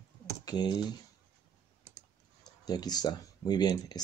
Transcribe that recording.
Ok. Y aquí está. Muy bien.